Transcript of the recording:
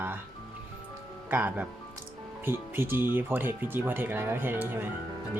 การ์ดแบบ PG Protect PG Protect อะไรก็แค่นี้ใช่ไหมอันนี้